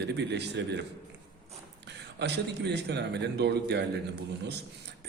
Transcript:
Birleştirebilirim. Aşağıdaki bileşke önermelerin doğruluk değerlerini bulunuz.